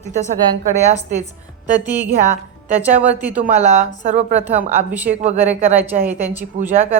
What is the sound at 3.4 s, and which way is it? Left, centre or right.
Speech, right.